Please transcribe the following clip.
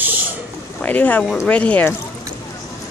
Why do you have red hair?